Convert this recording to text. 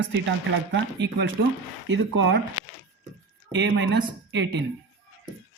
Theta ಅಂತ ಹೇಳಾಗ್ತಾ, equals to ಇದು cot A minus 18.